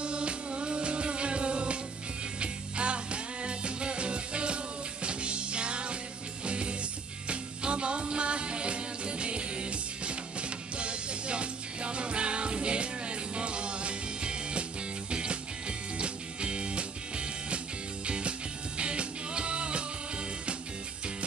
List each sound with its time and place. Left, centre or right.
0.0 s music: right